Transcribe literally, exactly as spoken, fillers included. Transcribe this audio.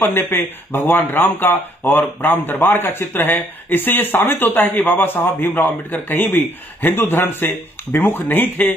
पन्ने पे भगवान राम का और राम दरबार का चित्र है। इससे यह साबित होता है कि बाबा साहब भीमराव अंबेडकर कहीं भी हिंदू धर्म से विमुख नहीं थे।